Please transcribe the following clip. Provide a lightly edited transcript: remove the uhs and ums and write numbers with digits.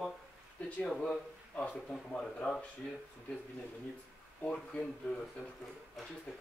De aceea vă așteptăm cu mare drag și sunteți bineveniți oricând, pentru că aceste